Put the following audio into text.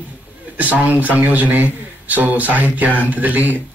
Song ಸಂಯೋಜನೆ, so ಸಾಹಿತ್ಯ ಹಂತದಲ್ಲಿ.